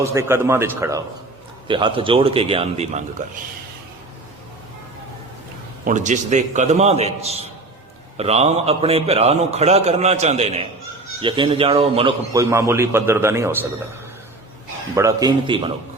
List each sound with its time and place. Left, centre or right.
0.0 s a man's voice: centre
5.8 s a man's voice: centre
14.9 s a man's voice: centre